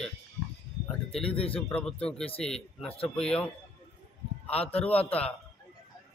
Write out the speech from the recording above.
అటు తెలుగుదేశం ప్రభుత్వం కేసి నష్టపోయాం. ఆ తరువాత.